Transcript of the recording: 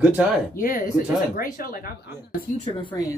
Good time. Yeah, it's a great show. Like I've done a few Trip and Friends.